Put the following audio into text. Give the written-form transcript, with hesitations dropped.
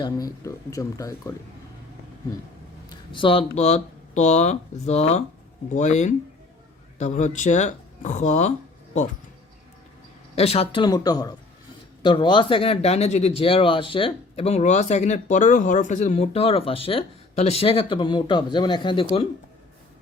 আমি একটু জমটাই করি। স, দ, ত, জ, গইন, তারপর হচ্ছে খ, কফ, এই সাতটা হলো মোটা হরফ। তো র সেকেন্ডের ডানে যদি জেরো আসে এবং র সেকেন্ডের পরেরও হরফটা যদি মোটা হরফ আসে, তাহলে সেক্ষেত্রে আবার মোটা হবে। যেমন এখানে দেখুন।